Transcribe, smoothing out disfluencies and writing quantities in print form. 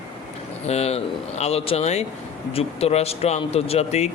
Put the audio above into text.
আলোচনায় যুক্তরাষ্ট্র আন্তর্জাতিক।